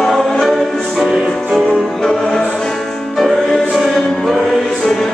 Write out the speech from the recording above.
And swift to bless. Praise Him, praise Him.